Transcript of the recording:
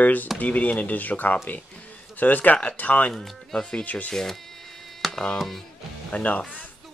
DVD and a digital copy. So it's got a ton of features here. Enough.